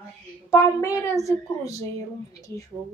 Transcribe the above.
Palmeiras e Cruzeiro, que jogo.